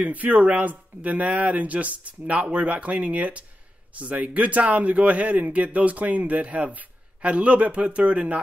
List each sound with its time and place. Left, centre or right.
0.0 s speech: right